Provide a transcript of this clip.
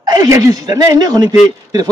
E k'i hakili sigi sa, ne kɔni tɛ téléphone.